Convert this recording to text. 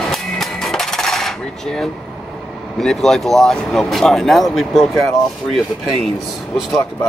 Reach in, manipulate the lock, and open. All right, now that we've broke out all three of the panes, let's talk about